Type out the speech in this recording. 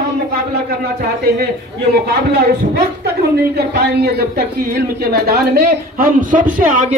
हम मुकाबला करना चाहते हैं। ये मुकाबला उस वक्त तक हम नहीं कर पाएंगे जब तक कि इल्म के मैदान में हम सबसे आगे।